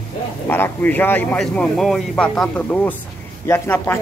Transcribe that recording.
Maracujá e mais mamão e batata doce. E aqui na parte